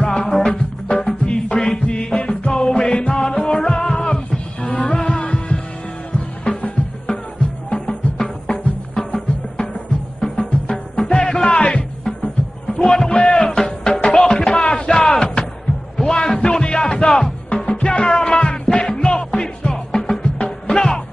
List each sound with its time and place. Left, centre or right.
0.0 s music: centre
1.2 s music: left
7.7 s music: left
10.2 s music: left
11.5 s music: left
13.6 s music: centre